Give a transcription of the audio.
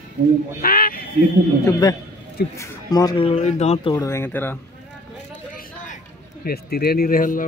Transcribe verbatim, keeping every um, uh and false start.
चुप बे, चुप मार, दांत तोड़ देंगे तेरा। स्थिर नहीं रहे।